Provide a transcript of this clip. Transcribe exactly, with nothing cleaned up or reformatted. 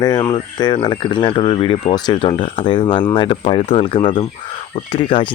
നമ്മളത്തെ നല്ല കിടിലനായിട്ടുള്ളൊരു video post ചെയ്തിട്ടുണ്ട്. അതായത് നന്നായിട്ട് പഴുത്ത് നിൽക്കുന്നതും ഒത്തിരി കായ്ച്ച്.